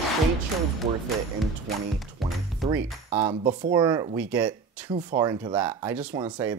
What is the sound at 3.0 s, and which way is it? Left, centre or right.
Speech, right.